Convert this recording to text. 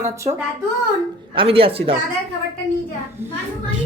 বানাচ্ছ? দাদুন, আমি দিয়ে আসছি, দাও। দাদার খাবারটা নিয়ে যা।